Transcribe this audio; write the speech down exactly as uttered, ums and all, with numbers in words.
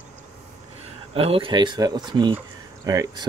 Oh, okay, so that lets me... Alright, so.